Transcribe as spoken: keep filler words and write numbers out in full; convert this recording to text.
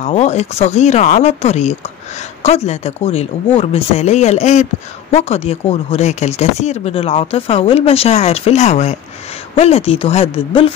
عوائق صغيرة على الطريق. قد لا تكون الأمور مثالية الآن، وقد يكون هناك الكثير من العاطفة والمشاعر في الهواء والتي تهدد.